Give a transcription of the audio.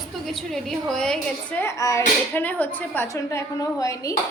তো কিছু রেডি হয়ে গেছে। আর এখানে হচ্ছে পাচনটা এখনো হয়নি।